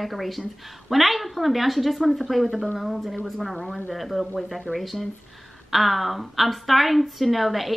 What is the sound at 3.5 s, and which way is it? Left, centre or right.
Speech, centre.